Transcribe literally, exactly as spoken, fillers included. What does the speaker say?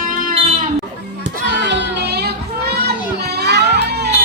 ไปแล้วข้ามแล้ว